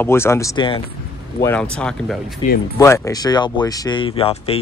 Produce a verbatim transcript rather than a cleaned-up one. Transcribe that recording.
Boys understand what I'm talking about, you feel me? But make sure y'all boys shave y'all face.